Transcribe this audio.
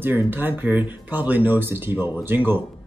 During time period probably knows the T-Mobile jingle.